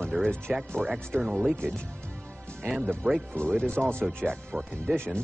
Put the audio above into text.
Cylinder is checked for external leakage, and the brake fluid is also checked for condition.